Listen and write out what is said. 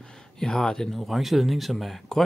Jeg har den orange ledning, som er grøn.